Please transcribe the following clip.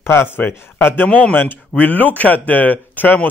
pathway. At the moment, we look at the